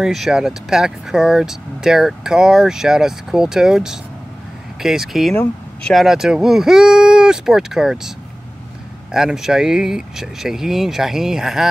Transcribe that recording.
Shout out to Packer Cards. Derek Carr, shout out to Cool Toads. Case Keenum, shout out to Woohoo Sports Cards. Adam Shaheen,